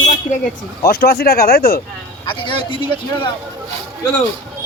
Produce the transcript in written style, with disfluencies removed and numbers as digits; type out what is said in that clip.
ফিরে গেছি। 88 টাকা, তাই তো? আগে দিদিকে ছেড়ে দাও, চলো।